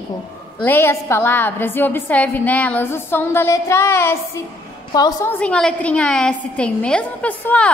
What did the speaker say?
Leia as palavras e observe nelas o som da letra S. Qual sonzinho a letrinha S tem mesmo, pessoal?